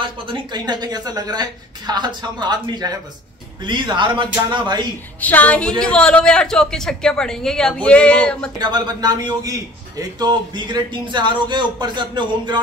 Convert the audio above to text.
आज पता नहीं कहीं ना कहीं ऐसा लग रहा है कि आज हम हार नहीं जाए, बस प्लीज हार मत जाना भाई। शाहीन की बॉलों में यार चौके छक्के पड़ेंगे कि अब ये डबल बदनामी होगी। एक तो B grade team से हारोगे, ऊपर से अपने होम ग्राउंड।